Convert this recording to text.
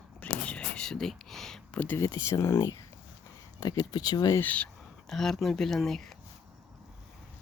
Приїжджаю сюди подивитися на них. Так відпочиваєш гарно біля них.